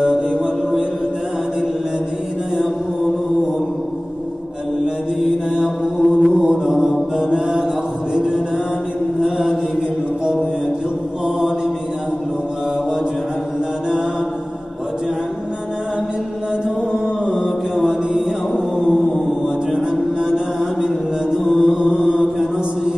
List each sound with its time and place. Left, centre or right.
0.3 s mantra: right
5.2 s mantra: centre
6.4 s mantra: centre
7.2 s music: centre
11.2 s mantra: centre
16.6 s mantra: centre
17.2 s mantra: centre
17.7 s mantra: centre
19.9 s music: centre
20.8 s mantra: centre